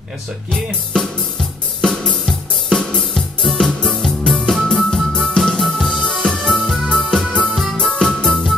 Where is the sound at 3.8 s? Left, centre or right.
Centre.